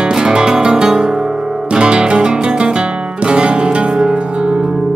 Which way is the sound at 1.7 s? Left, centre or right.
Right.